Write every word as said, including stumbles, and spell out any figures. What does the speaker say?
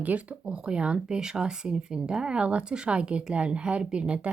Şagird oxuyan beş A sinifində əlaçı şagirdlərin hər birinə.